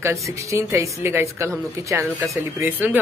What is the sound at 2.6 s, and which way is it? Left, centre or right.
Speech, right.